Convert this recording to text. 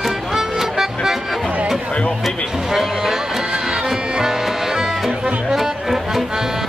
Are you all Phoebe?